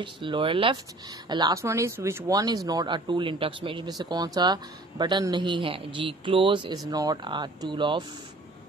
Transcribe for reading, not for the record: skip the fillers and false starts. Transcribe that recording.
Lower left. Last one is which one is not a tool in TuxMate? इसमें से कौन सा button नहीं है जी? Close is not a tool of.